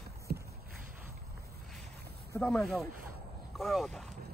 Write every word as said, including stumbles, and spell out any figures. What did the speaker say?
Esta mesa, ve. Coge otra.